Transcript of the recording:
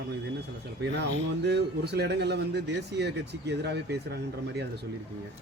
இது என்ன சலசலப்பு? ஏன்னா அவங்க வந்து ஒரு சில இடங்கள்ல வந்து தேசிய கட்சிக்கு எதிராகவே பேசுறாங்கன்ற மாதிரி அதில் சொல்லியிருக்கீங்க.